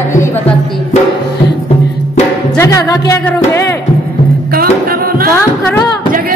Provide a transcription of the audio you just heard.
नहीं बताती। जगह का क्या करोगे? काम करो ना, काम करो। जगह।